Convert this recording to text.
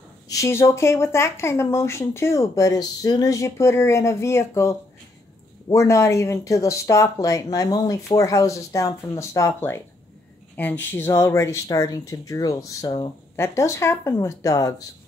She's okay with that kind of motion too, but as soon as you put her in a vehicle, we're not even to the stoplight, and I'm only 4 houses down from the stoplight. And she's already starting to drool, so that does happen with dogs.